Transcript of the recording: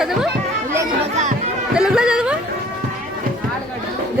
చదువు? తెలుగులో చదువు.